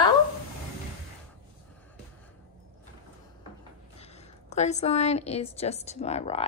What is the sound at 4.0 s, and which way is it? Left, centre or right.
A woman's voice, centre.